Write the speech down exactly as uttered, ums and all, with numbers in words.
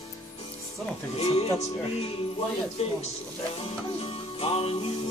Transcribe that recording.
Still don't think it's hooked up there. Oh yeah, it's on a little bit.